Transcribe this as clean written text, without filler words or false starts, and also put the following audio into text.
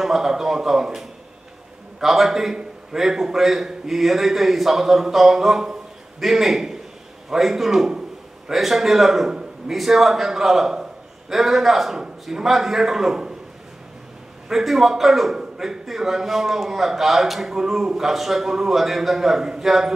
మాకు అర్థమవుతూ ఉంది. కాబట్టి రేపు ఈ ఏదైతే ఈ సభ జరుగుతూ ఉందో దీన్ని రైతులు, రేషన్ డీలర్లు, మీ సేవా కేంద్రాల, అదేవిధంగా అసలు సినిమా థియేటర్లు, ప్రతి ఒక్కళ్ళు, ప్రతి రంగంలో ఉన్న కార్మికులు, కర్షకులు, అదేవిధంగా విద్యార్థులు.